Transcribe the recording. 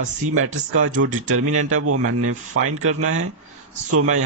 सी matrix का जो determinant है वो मैंने फाइंड करना है। सो मैं।